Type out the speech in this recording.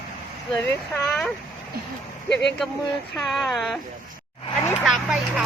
สวยไหมคะ เก็บเองกับมือค่ะ อันนี้สามใบเขา